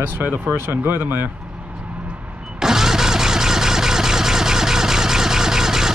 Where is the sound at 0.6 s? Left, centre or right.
Right.